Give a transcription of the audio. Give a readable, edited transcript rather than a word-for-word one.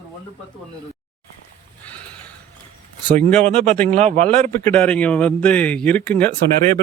1.10 1.20. So இங்கே வந்து பார்த்தீங்கன்னா வளர்ப்பு கிடாரிங்க வந்து இருக்குங்க. ஸோ நிறைய பேர்.